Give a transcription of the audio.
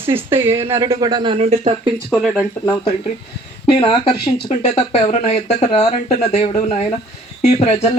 ఇస్తే ఏ నరుడు కూడా నా నుండి తప్పించుకోలేడు అంటున్నావు తండ్రి. నేను ఆకర్షించుకుంటే తప్ప ఎవరు నా యొద్దకు రారంటున్న దేవుడు నాయన. ఈ ప్రజల్ని.